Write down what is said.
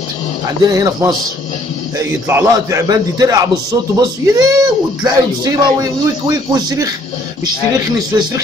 عندنا هنا في مصر يطلع لها تعبان دي ترقع بالصوت وبص يليه، وتلاقي مصيبة ويك ويك وصريخ، مش صريخ نسوان، صريخ.